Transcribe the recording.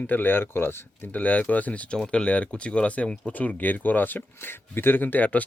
তিনটা লেয়ার করা আছে, তিনটা লেয়ার করা আছে, নিচে চমৎকার লেয়ার কুচি করা আছে এবং প্রচুর গের করা আছে। ভিতরে কিন্তু অ্যাটাচ।